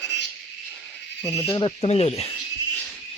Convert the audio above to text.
വന്നിട്ട് അങ്ങോട്ട് എത്തണില്ല അവര്.